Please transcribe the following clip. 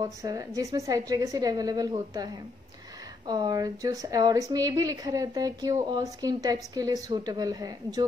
बहुत सारा, जिसमें citric acid available होता है। और इसमें ये भी लिखा रहता है कि वो all skin types के लिए सूटेबल है। जो।